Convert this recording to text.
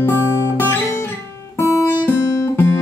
(no speech)